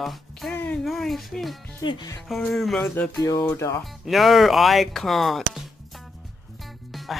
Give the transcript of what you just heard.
Can I fix it, Homer the Builder? No, I can't. I